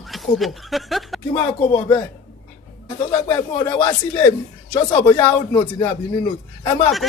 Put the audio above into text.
Kó bọ̀, kí máa kó bọ̀ bẹ́ẹ̀. Àtọ́sọ́gbẹ́ ẹ̀gbọ́n rẹ wá sílé mi, ṣọ́sọ̀ bóyá old note ni àbí new note, ẹ máa kó.